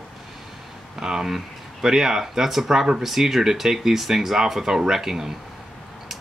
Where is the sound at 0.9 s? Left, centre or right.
Centre.